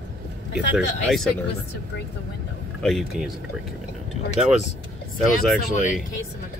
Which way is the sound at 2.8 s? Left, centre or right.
Centre.